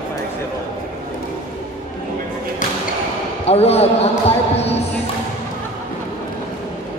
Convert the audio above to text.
Arod, umpire please.